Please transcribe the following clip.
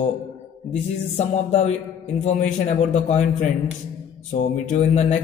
This is some of the information about the coin, friends. So meet you in the next.